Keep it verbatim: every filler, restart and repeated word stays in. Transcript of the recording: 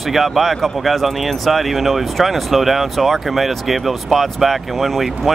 Got by a couple guys on the inside, even though he was trying to slow down. So Archimedes gave those spots back, and when we when